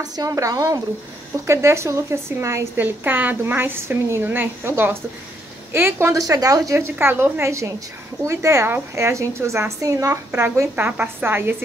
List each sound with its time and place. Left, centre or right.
0.0 s speech: right
0.3 s a woman's voice: right
2.8 s a woman's voice: right
6.2 s speech: right
6.8 s a woman's voice: right
10.4 s a woman's voice: right
10.9 s a woman's voice: centre
11.2 s a woman's voice: right